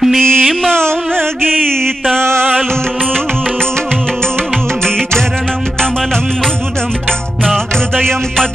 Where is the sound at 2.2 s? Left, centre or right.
Right.